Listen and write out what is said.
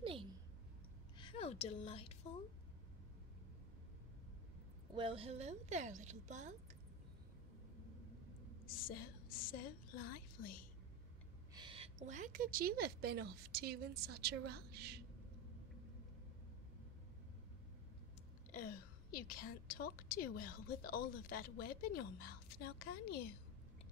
Evening. How delightful. Well, hello there, little bug. So, so lively. Where could you have been off to in such a rush? Oh, you can't talk too well with all of that web in your mouth, now can you?